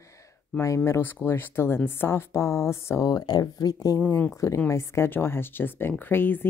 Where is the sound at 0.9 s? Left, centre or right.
Left.